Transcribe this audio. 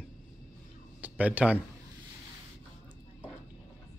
It's bedtime.